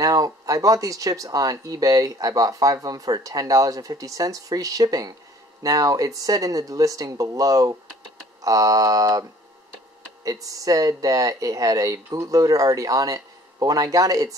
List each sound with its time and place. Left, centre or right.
0.0 s speech: right
10.2 s speech: right